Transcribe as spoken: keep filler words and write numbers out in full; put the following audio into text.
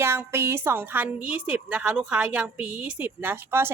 ยางปี สองพันยี่สิบ นะคะ ลูกค้ายางปี ยี่สิบ นะก็